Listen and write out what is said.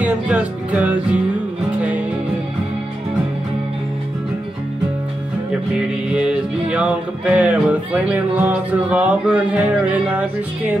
Just because you can. Your beauty is beyond compare, with flaming locks of auburn hair and ivory skin.